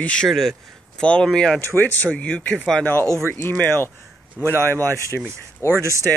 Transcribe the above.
Be sure to follow me on Twitch so you can find out over email when I am live streaming, or just stay